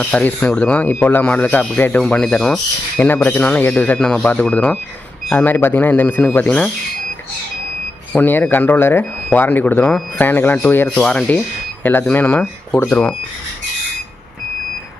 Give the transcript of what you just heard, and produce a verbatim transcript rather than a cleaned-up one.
Service பண்ணி கொடுத்துருவோம். இப்போ உள்ள மாடலுக்கு அப்கிரேட்டும் பண்ணி தருவோம். என்ன பிரச்சனாலும் A to Z நம்ம பார்த்து கொடுத்துருவோம். அது மாதிரி பார்த்திங்கன்னா இந்த மிஷினுக்கு பார்த்திங்கன்னா one year controller warranty கொடுத்துருவோம். ஃபேனுக்கெல்லாம் two years warranty எல்லாத்துக்குமே நம்ம கொடுத்துருவோம்.